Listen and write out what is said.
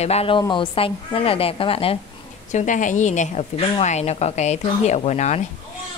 Cái ba lô màu xanh rất là đẹp các bạn ơi. Chúng ta hãy nhìn này, ở phía bên ngoài nó có cái thương hiệu của nó này.